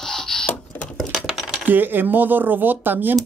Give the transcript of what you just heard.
Que en modo robot también.